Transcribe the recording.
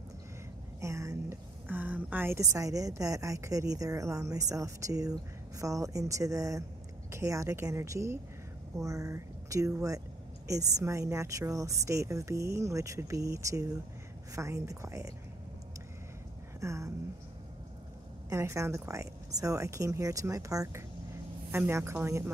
And I decided that I could either allow myself to fall into the chaotic energy or do what is my natural state of being, which would be to find the quiet. And I found the quiet. So I came here to my park. I'm now calling it my